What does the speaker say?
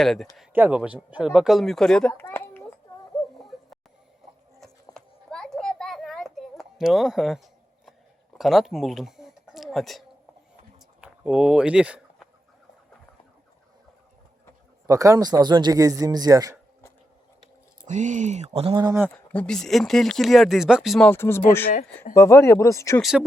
Gel hadi. Gel babacığım. Şöyle bakalım yukarıya da. Bak ya ben aldım. Ne o? Ha. Kanat mı buldun? Hadi. Oo Elif. Bakar mısın az önce gezdiğimiz yer? Hii, anam anam anam. Bu biz en tehlikeli yerdeyiz. Bak bizim altımız boş. Evet. Var ya burası çökse.